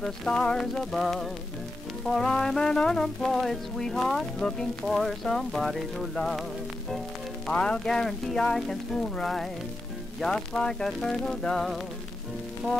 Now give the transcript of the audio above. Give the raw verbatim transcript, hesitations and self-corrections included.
The stars above, for I'm an unemployed sweetheart looking for somebody to love. I'll guarantee I can spoon right, just like a turtle dove. For